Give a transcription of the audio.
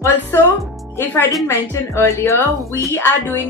Also, if I didn't mention earlier, we are doing